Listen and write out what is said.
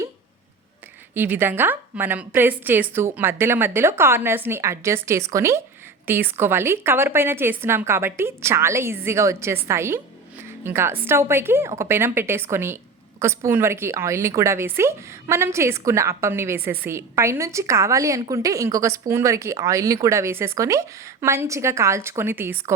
ఈ విధంగా మనం ప్రెస్ చేస్తూ మధ్యలో మధ్యలో కార్నర్స్ని అడ్జస్ట్ చేసుకొని తీసుకోవాలి. కవర్ పైన చేస్తున్నాం కాబట్టి చాలా ఈజీగా వచ్చేస్తాయి. ఇంకా స్టవ్ పైకి ఒక పెనం పెట్టేసుకొని ఒక స్పూన్ వరకు ఆయిల్ని కూడా వేసి మనం చేసుకున్న అప్పంని వేసేసి పైనుంచి కావాలి అనుకుంటే ఇంకొక స్పూన్ వరకు ఆయిల్ని కూడా వేసేసుకొని మంచిగా కాల్చుకొని తీసుకోవాలి.